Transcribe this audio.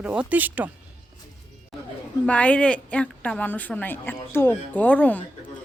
অতিষ্ঠ। বাইরে একটা মানুষও নাই, এত গরম।